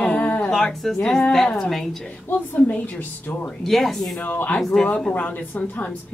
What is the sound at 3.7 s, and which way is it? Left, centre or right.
Speech, centre.